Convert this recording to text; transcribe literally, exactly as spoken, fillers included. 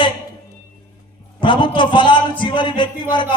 ప్రభుత్వ ఫలాలు చివరి వ్యక్తి వరకు.